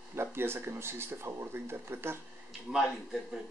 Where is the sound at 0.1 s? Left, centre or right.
Right.